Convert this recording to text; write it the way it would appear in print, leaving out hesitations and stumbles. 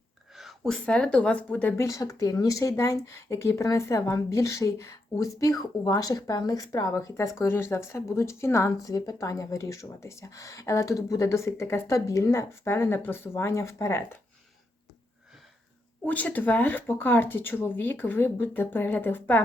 У середу у вас буде більш активніший день, який принесе вам більший успіх у ваших певних справах. І це, скоріш за все, будуть фінансові питання вирішуватися. Але тут буде досить таке стабільне, впевнене просування вперед. У четвер по карті чоловік ви будете проявляти впевненість.